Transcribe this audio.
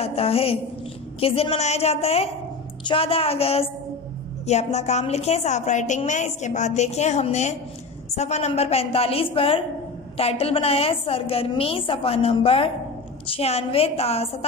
जाता है। किस दिन मनाया जाता है? 14 अगस्त। ये अपना काम लिखें साफ राइटिंग में। इसके बाद देखें हमने सफ़ा नंबर 45 पर टाइटल बनाया है सरगर्मी, सफ़ा नंबर 96 ता।